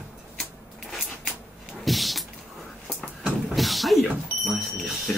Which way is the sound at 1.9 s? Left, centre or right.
Centre.